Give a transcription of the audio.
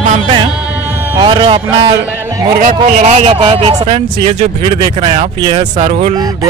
मानते हैं और अपना मुर्गा को लड़ाया जाता है। देख फ्रेंड्स, ये जो भीड़ देख रहे हैं आप, ये है सरहुल।